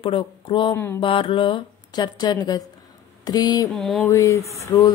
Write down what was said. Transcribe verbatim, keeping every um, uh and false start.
ఇప్పుడు క్రోమ్ బార్లో సెర్చ్ చేయండి guys, three movies rule.